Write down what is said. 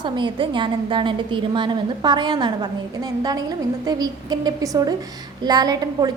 സമയത്ത് ഞാൻ എന്താണ് എന്റെ തീരുമാനമെന്ന് പറയാമെന്നാണ് പറഞ്ഞിരിക്കുന്നത്. എന്താണെങ്കിലും ഇന്നത്തെ വീക്കെൻഡ് എപ്പിസോഡ് ലാലേട്ടൻ പൊളിച്ച്.